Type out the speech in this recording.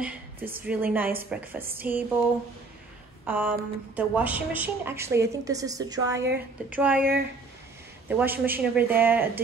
This really nice breakfast table. The washing machine, actually, I think this is the dryer, the washing machine over there, a